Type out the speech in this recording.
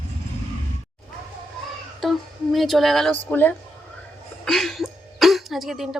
তো মেয়ে চলে গেল স্কুলে। আজকে দিনটা।